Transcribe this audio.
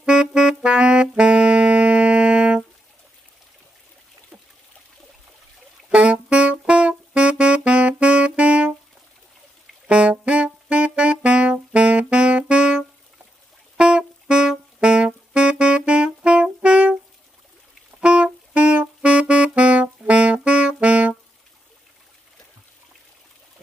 (no speech)